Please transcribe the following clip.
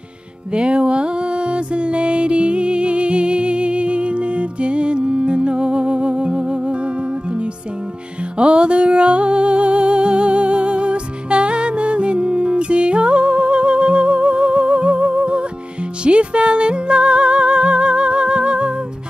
There was a lady lived in the north, and you sing, oh, the rose and the lindsay, oh, she fell in love.